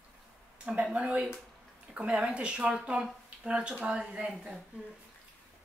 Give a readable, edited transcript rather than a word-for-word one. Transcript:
Vabbè, ma noi è completamente sciolto, però il cioccolato si sente.